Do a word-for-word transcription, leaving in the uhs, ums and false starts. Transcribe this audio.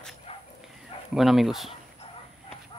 Bueno amigos,